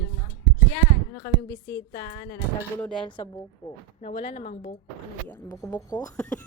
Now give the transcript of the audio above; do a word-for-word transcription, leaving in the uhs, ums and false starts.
Yan. Ano kaming bisita na nagkagulo dahil sa buko. Na wala namang buko. Ano yan? Buko-buko.